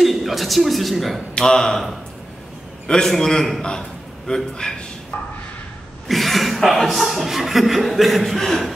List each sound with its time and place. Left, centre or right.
0.0 s speech: centre
1.3 s a man's voice: centre
2.9 s a man's voice: centre
6.0 s speech: centre